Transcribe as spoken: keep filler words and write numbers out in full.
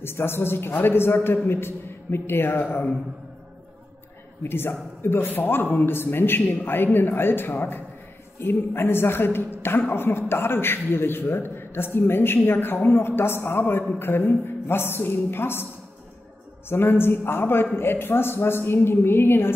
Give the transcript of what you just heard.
Ist das, was ich gerade gesagt habe, mit, mit der, ähm, mit dieser Überforderung des Menschen im eigenen Alltag eben eine Sache, die dann auch noch dadurch schwierig wird, dass die Menschen ja kaum noch das arbeiten können, was zu ihnen passt, sondern sie arbeiten etwas, was ihnen die Medien als